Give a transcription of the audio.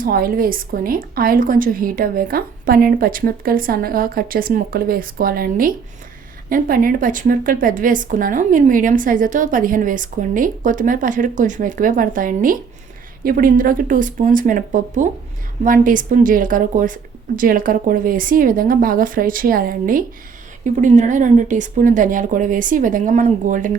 Oil వేసుకొని oil కొంచెం heat అవ్వాక 12 పచ్చిమిరపకాయలు సన్నగా కట్ చేసిన ముక్కలు వేసుకోవాలండి. నేను 12 పచ్చిమిరపకాయలు పెద్ద వేసుకున్నాను, మీరు మీడియం సైజుతో 15 వేసుకోండి. కొత్తిమీర పచ్చడికి కొంచెం ఎక్కువే పడతాయండి. ఇప్పుడు ఇందులోకి 2 స్పూన్స్ మినపప్పు, 1 టీ స్పూన్ జీలకర్ర కూడా వేసి ఈ విధంగా బాగా ఫ్రై చేయాలండి. ఇప్పుడు ఇందులో 2 టీ స్పూన్లు ధనియాలు కూడా వేసి ఈ విధంగా మనం గోల్డెన్